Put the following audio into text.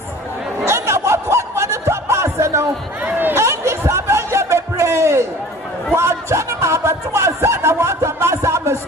Ɛna wɔde tɔ baase no. NDC abɛyɛ bebree. Wɔatwa no ma abɛto ansa na wɔatɔ baase ama.